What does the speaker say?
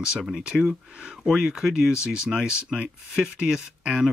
72, or you could use these nice 50th